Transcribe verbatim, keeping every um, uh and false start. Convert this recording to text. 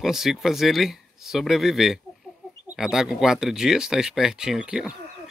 Consigo fazer ele sobreviver. Já tá com quatro dias, tá espertinho aqui, ó.